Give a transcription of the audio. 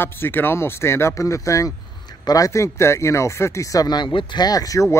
So you can almost stand up in the thing. But I think that, you know, $57.9 with tax, you're well.